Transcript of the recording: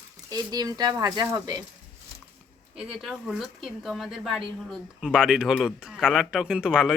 এই ডিমটা ভাজা হবে। এই যেটা হলুদ, কিন্তু আমাদের বাড়ির হলুদ। বাড়ির হলুদ, কালারটাও কিন্তু ভালো।